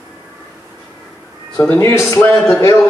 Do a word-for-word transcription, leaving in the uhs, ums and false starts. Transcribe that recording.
So the new slant that L.